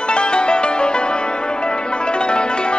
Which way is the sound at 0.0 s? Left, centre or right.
Left.